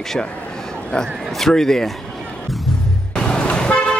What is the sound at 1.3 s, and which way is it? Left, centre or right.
Speech, centre.